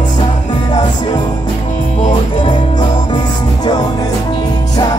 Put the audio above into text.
Admiración, porque tengo mis millones.